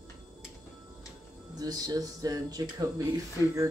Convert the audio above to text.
This just then Jacoby figured.